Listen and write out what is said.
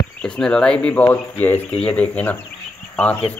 इसने लड़ाई भी बहुत की है इसकी। ये देखें ना, आंख।